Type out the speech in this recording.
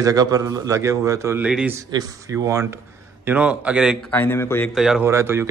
जगह पर लगे हुए हैं। तो ladies if you want, अगर एक आईने में कोई एक तैयार हो रहा है तो यू